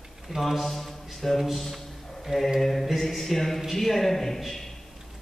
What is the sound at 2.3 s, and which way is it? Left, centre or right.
Mantra, centre.